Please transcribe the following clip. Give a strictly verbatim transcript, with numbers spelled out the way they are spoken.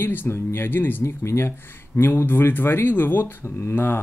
Но ни один из них меня не удовлетворил. И вот на